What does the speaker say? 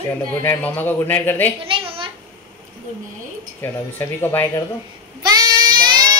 चलो good night, मम्मा को good night कर दे। Good night mamma. Good night. चलो अभी सभी को बाय कर दो। बाय।